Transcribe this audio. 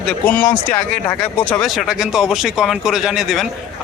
কোন লঞ্চটি আগে ঢাকায় পৌঁছাবে সেটা কিন্তু অবশ্যই কমেন্ট করে জানিয়ে দেবেন।